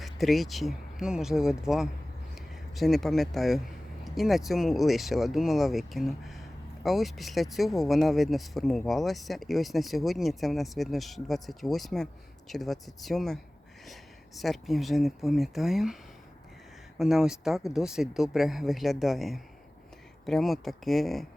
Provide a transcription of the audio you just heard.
Тричі, ну, можливо, два, вже не пам'ятаю. І на цьому лишила, думала, викину. А ось після цього вона, видно, сформувалася. І ось на сьогодні це в нас, видно, ж 28 чи 27 серпня, вже не пам'ятаю. Вона ось так досить добре виглядає. Прямо таки.